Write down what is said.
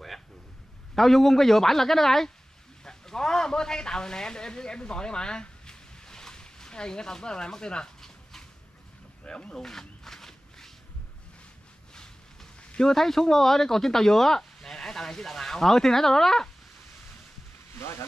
Đâu vô gung cái dừa bảnh là cái đó đây. Có mới thấy cái tàu này nè, em đi ngồi đây mà. Cái tàu tới này mất tiêu nè. Rẻo luôn. Chưa thấy xuống luôn rồi, đây còn trên tàu dừa á. Nè, nãy tàu này chứ tàu nào? Ờ thì nãy tàu đó đó.